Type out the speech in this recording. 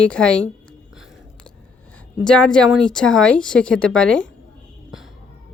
খাই। যার যেমন ইচ্ছা হয় সে খেতে পারে।